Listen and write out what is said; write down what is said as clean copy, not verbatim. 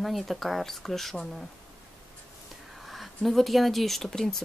Она не такая расклешенная. Ну и вот я надеюсь, что принцип